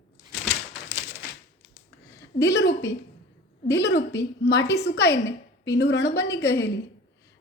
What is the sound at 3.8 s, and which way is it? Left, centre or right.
A woman's voice, left.